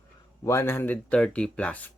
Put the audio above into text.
130 plus.